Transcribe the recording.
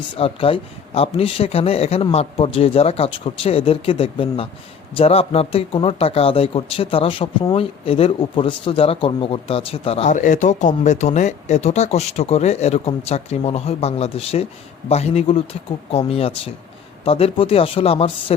আটকায়, আপনি সেখানে এখানে মাঠ পর্যায়ে যারা কাজ করছে এদেরকে দেখবেন না। যারা আপনার থেকে কোনো টাকা আদায় করছে তারা সবসময় এদের উপরস্থ যারা কর্মকর্তা আছে তারা। আর এত কম বেতনে এতটা কষ্ট করে এরকম চাকরি মনে হয় বাংলাদেশে বাহিনীগুলোতে খুব কমই আছে। তাদের প্রতি আসলে আমার।